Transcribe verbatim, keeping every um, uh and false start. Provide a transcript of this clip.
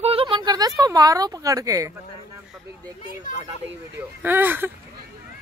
तो मन करता है इसको मारो पकड़ के। पता है ना, पब्लिक देख के हटा देगी वीडियो।